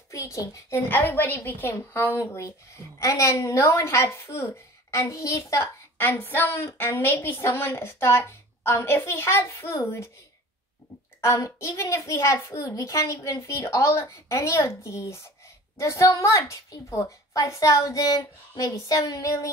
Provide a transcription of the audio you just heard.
Preaching. Then everybody became hungry, and then no one had food. And he thought, and maybe someone thought, if we had food, even if we had food, we can't even feed any of these. There's so much people, 5,000, maybe 7 million.